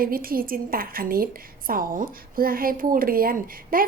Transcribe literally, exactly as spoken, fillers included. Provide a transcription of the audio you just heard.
วิธีจินตคณิต สอง เพื่อให้ผู้เรียนได้